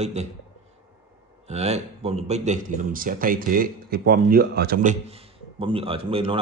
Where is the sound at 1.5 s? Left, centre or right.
Centre.